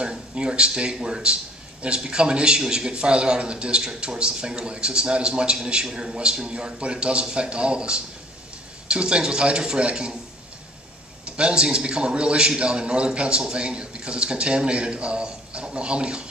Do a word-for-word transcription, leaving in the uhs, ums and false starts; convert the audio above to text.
New York State, where it's, and it's become an issue as you get farther out in the district towards the Finger Lakes. It's not as much of an issue here in western New York, but it does affect all of us. Two things with hydrofracking. The benzene's become a real issue down in northern Pennsylvania because it's contaminated, uh, I don't know how many